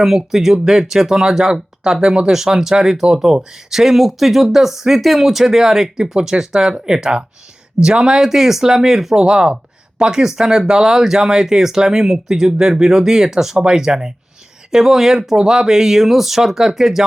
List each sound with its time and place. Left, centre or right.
0.0 s speech: centre
9.2 s speech: centre